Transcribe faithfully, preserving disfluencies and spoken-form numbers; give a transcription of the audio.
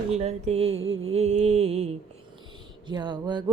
ಯಾವ.